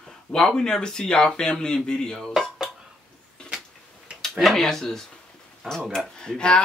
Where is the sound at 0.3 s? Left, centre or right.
Centre.